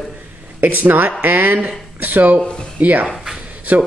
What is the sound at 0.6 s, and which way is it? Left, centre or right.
Speech, right.